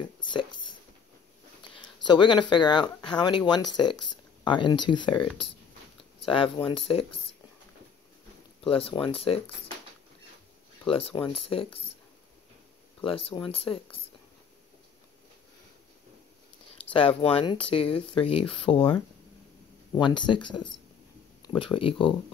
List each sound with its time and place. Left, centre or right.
0.0 s speech: centre
1.8 s speech: centre
3.9 s speech: left
4.5 s speech: centre
8.6 s speech: centre
10.9 s speech: left
13.3 s speech: centre
16.9 s speech: centre
20.0 s speech: centre